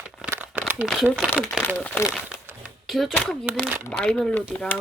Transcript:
길쭉한 유거였고, 길쭉한 유는 마이멜로디랑.